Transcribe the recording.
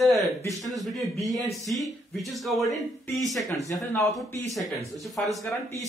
Distance between B and C which is covered in t seconds. یتھ أسۍ ناو تھوٚو t seconds. أسۍ چھِ فرض کران t۔